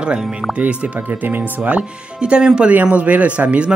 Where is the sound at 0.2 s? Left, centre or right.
Centre.